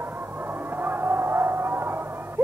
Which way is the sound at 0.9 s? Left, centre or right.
Right.